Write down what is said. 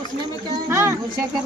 हाँ।